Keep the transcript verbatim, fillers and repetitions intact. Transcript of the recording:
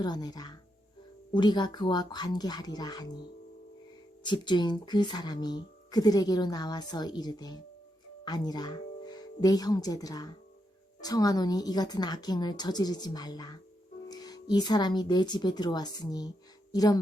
끌어내라. 우리가 그와 관계하리라 하니, 집주인 그 사람이 그들에게로 나와서 이르되, 아니라 내 형제들아, 청하노니 이 같은 악행을 저지르지 말라. 이 사람이 내 집에 들어왔으니 이런.